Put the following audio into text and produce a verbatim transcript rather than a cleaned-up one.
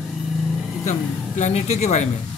एकदम प्लैनेटों के बारे में।